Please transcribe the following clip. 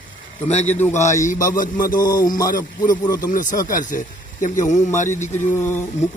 તો મેં કીધું કે હા, એ બાબતમાં તો હું મારો પૂરેપૂરો તમને સહકાર છે, કેમ કે હું મારી દીકરીઓ મૂકવા.